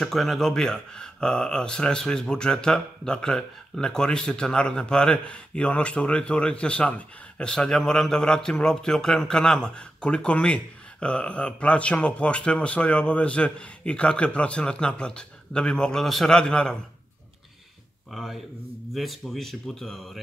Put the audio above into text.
Koja ne dobija sredstva iz budžeta, dakle ne koristite narodne pare i ono što uradite, uradite sami. E sad ja moram da vratim loptu i okrenem ka nama. Koliko mi plaćamo, poštujemo svoje obaveze i kakav je procenat naplate, da bi moglo da se radi, naravno. Pa, već smo više puta